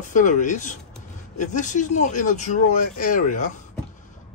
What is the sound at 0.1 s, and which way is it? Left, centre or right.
Speech, left.